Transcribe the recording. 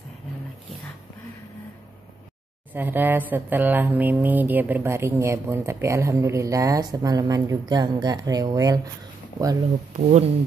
Zahra lagi apa? Zahra setelah Mimi dia berbaring ya bun, tapi alhamdulillah semalaman juga enggak rewel walaupun.